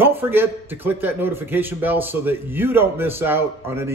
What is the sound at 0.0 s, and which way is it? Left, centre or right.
A man's voice, centre.